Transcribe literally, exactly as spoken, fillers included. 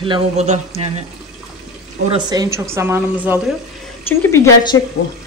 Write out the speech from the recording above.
Lavaboda, yani orası en çok zamanımızı alıyor. Çünkü bir gerçek bu.